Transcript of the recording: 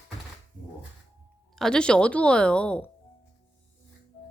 우와. 아저씨 어두워요.